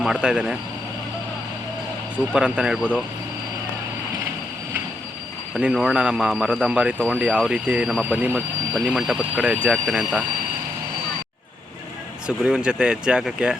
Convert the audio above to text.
ಮಾಡ್ತಾ ಇದ್ದಾನೆ. ಸೂಪರ್ ಅಂತಲೇ ಹೇಳ್ಬೋದು. ಬನ್ನಿ ನೋಡೋಣ, ನಮ್ಮ ಮರದ ಅಂಬಾರಿ ತೊಗೊಂಡು ಯಾವ ರೀತಿ ನಮ್ಮ ಬನ್ನಿ ಮಂಟಪದ ಕಡೆ ಹೆಜ್ಜೆ ಹಾಕ್ತಾನೆ ಅಂತ. ಸುಗ್ರೀವನ ಜೊತೆ ಹೆಜ್ಜೆ ಹಾಕೋಕ್ಕೆ.